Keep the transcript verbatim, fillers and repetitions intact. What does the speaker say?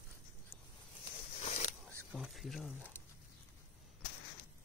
Skonfirowy.